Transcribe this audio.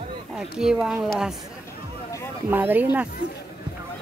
Aquí van las madrinas.